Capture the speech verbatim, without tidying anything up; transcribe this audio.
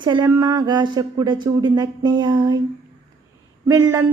ആകാശക്കുട ചൂടി നഗ്നയായി. വെള്ളം.